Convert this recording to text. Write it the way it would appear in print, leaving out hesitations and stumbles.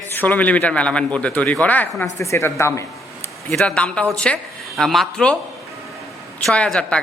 16 millimetre melamine বোর্ডে তৈরি করা। এখন আসতেছে এটার দামে। এটার দামটা হচ্ছে মাত্র 6000 টাকা।